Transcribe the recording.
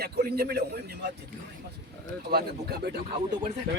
ખોલીને જમી લઉં હું એમની વાત. સવારના ભૂખા બેઠા, ખાવું તો પડશે.